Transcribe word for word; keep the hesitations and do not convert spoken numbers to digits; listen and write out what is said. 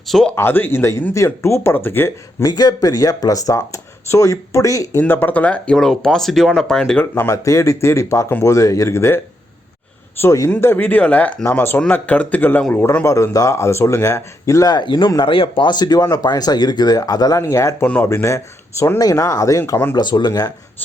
So அது இந்த Indian two படத்துக்கு மிகப்பெரிய ப்ளஸ் தான். ஸோ இப்படி இந்த படத்தில் இவ்வளவு பாசிட்டிவான பாயிண்ட்டுகள் நம்ம தேடி தேடி பார்க்கும்போது இருக்குது. ஸோ இந்த வீடியோவில் நம்ம சொன்ன கருத்துக்களில் உங்களுக்கு உடன்பாடு இருந்தால் அதை சொல்லுங்கள். இல்லை இன்னும் நிறைய பாசிட்டிவான பாயிண்ட்ஸாக இருக்குது, அதெல்லாம் நீங்கள் ஆட் பண்ணணும் அப்படின்னு சொன்னீங்கன்னா அதையும் கமெண்ட்டில் சொல்லுங்கள்.